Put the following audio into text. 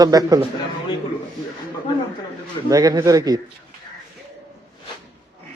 Bag খোলো। ব্যাগের ভিতরে কি?